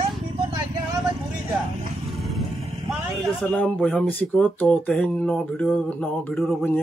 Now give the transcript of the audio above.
ᱡᱚᱦᱟᱨ ᱜᱮ ᱥᱟᱱᱟᱢ ᱵᱚᱭᱦᱟ ᱢᱤᱥᱤ ᱠᱚ᱾ ᱛᱚ ᱛᱮᱦᱮᱧ ᱱᱚᱣᱟ ᱵᱷᱤᱰᱤᱭᱳ, ᱱᱟᱣᱟ ᱵᱷᱤᱰᱤᱭᱳ ᱨᱮᱵᱚᱱ ᱧᱮᱞ᱾